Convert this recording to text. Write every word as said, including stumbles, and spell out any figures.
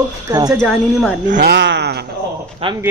कल से जान ही नहीं मारनी। हाँ हम।